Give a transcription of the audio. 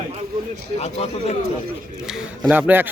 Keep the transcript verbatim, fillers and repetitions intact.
মানে আপনি একশো।